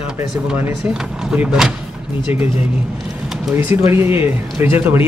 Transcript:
यहाँ पे ऐसे घुमाने से पूरी बर्फ़ नीचे गिर जाएगी। तो एसी तो बढ़िया, ये फ्रीजर तो बढ़िया।